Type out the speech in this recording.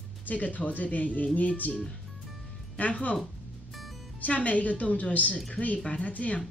这个头这边也捏紧了，然后下面一个动作是可以把它这样。